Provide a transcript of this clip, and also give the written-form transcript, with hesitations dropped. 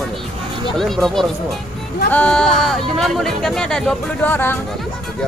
Kalian berapa orang semua? Jumlah murid kami ada 22 orang.